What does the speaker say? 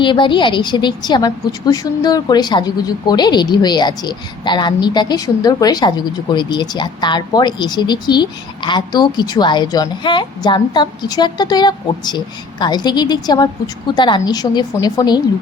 এবারই আর এসে দেখছি আমার পুচকু সুন্দর করে সাজুগুজু করে রেডি হয়ে আছে। তার আন্নি তাকে সুন্দর করে সাজুগুজু করে দিয়েছে। আর তারপর এসে দেখি এত কিছু আয়োজন। হ্যাঁ, জানতাম কিছু একটা তো এরা করছে। কাল থেকেই দেখছি আমার পুচকু তার আন্নির সঙ্গে ফোনে ফোনে।